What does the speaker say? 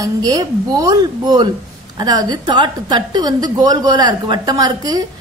அங்கே போல் போல், அதாவது தட்டு வந்து கோல் கோலா இருக்கு, வட்டமா இருக்கு.